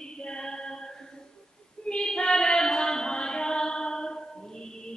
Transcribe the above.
Mi terem a magyar.